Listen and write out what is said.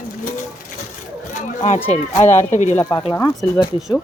சரி, அது அடுத்த வீடியோவில் பார்க்கலாம். Silver tissue.